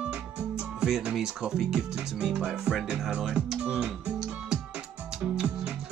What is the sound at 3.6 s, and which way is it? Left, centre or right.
Speech, right.